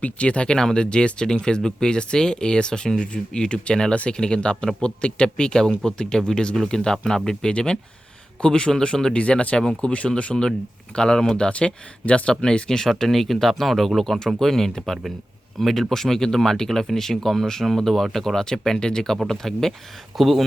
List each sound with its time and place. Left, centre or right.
0.0 s speech: left; by 20.4 s centre